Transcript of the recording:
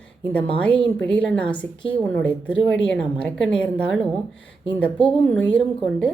இந்த மாயையின் பிடியில் நான் சிக்கி உன்னுடைய திருவடியை நான் மறக்க நேர்ந்தாலும் இந்த பூவும் நீரும் கொண்டு.